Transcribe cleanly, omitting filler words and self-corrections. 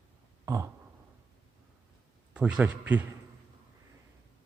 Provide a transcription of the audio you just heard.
보시다시피.